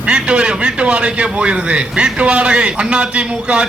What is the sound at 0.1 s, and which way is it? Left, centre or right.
A man's voice, centre.